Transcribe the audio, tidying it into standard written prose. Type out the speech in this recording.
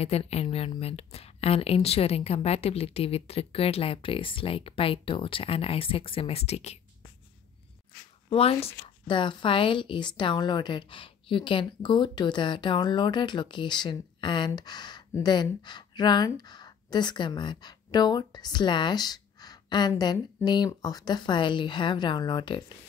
Python environment and ensuring compatibility with required libraries like PyTorch and IsaacSim SDK. Once the file is downloaded, you can go to the downloaded location and then run this command dot slash and then name of the file you have downloaded.